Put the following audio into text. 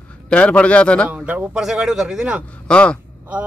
Tyre फट गया था ना? ऊपर से गाड़ी उतर रही थी ना। हाँ।